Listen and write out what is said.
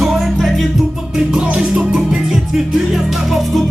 Но это не тупо прикол. И чтоб купить ей цветы, я с.